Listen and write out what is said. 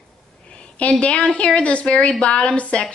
And down here, this very bottom section,